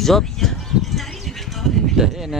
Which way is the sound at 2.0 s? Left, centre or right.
Centre.